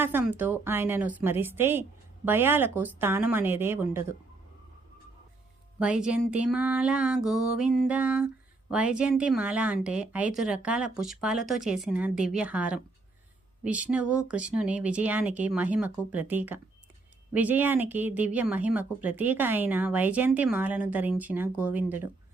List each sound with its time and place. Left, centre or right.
0.0 s a woman's voice: centre
5.8 s a woman's voice: centre